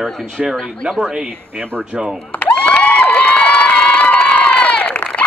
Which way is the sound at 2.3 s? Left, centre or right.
Left.